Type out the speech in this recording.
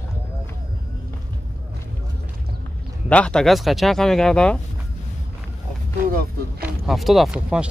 10 та газ чанд қа мегарда? 70 75.